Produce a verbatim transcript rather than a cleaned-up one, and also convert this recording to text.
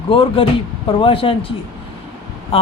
गोरगरीब प्रवाशांची.